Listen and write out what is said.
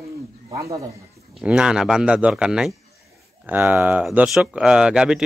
বান্ধা যাবে না। না না, বান্দার দরকার নাই। দর্শক, গাভীটি।